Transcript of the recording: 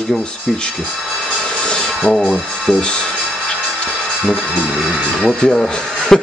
Жгем спички. Вот, то есть, ну, вот я.